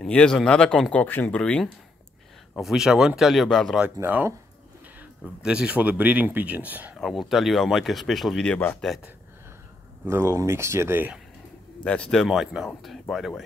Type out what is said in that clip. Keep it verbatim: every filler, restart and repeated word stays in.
And here's another concoction brewing, of which I won't tell you about right now. This is for the breeding pigeons. I will tell you, I'll make a special video about that little mixture there. That's termite mound, by the way.